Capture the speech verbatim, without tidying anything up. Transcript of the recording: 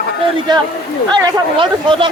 তেৰিকা। এই মোবাইলটো।